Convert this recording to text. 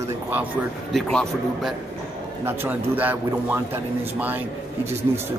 Than Crawford? Did Crawford do better? Not trying to do that. We don't want that in his mind. He just needs to